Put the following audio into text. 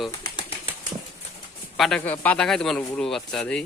পাতা পাতা খায় তোমার বুড়ো বাচ্চা। দেই।